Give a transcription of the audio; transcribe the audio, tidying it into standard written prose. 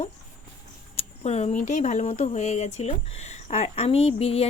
15 মিনিটেই ভালো মতো হয়ে গেছিলো। আর আমি বিরিয়ানি।